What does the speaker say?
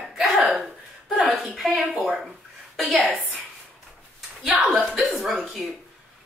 Go. But I'm gonna keep paying for them. But yes, y'all look, this is really cute.